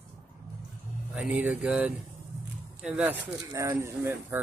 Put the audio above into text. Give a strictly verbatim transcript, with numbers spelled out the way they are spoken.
I need a good investment management person.